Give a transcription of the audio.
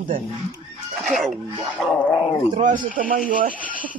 Трожь, это мое.